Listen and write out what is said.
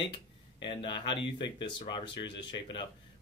And how do you think this Survivor Series is shaping up?